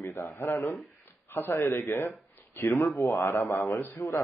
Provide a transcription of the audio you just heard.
하나는 하사엘에게 기름을 부어 아람 왕을 세우라는.